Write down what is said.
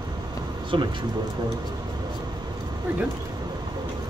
So many True Born cards. Pretty good.